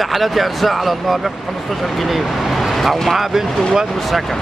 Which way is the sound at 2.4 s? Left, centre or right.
Centre.